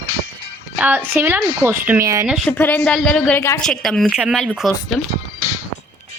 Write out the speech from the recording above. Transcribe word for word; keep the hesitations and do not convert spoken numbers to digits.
Ya sevilen bir kostüm yani. Süper Ender'lere göre gerçekten mükemmel bir kostüm.